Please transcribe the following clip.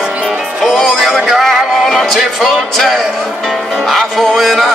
For the other guy want no tit for tat, eye for an eye.